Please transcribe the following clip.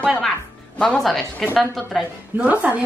Puedo más. Vamos a ver qué tanto trae. No los había